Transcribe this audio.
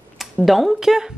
Donc,